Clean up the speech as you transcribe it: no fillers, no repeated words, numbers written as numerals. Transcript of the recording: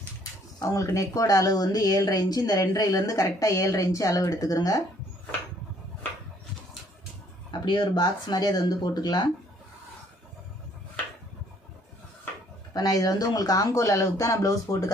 அவங்களுக்கு நெக்கோட அளவு வந்து 7.5 இன்ச்சு. இந்த 2.5லேருந்து கரெக்டாக 7.5 இன்ச்சு அளவு எடுத்துக்கிறோங்க. அப்படியே ஒரு பாக்ஸ் மாதிரி அதை வந்து போட்டுக்கலாம். இப்போ நான் இதில் வந்து உங்களுக்கு ஆங்கோல் அளவுக்கு தான் நான் ப்ளவுஸ் போட்டு.